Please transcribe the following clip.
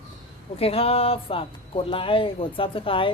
โอเคครับ ฝากกดไลค์ กด Subscribe.